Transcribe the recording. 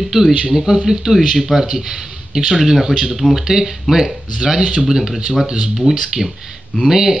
Конфліктуючої, не конфліктуючої партії. Якщо людина хоче допомогти, ми з радістю будемо працювати з будь-ким. Ми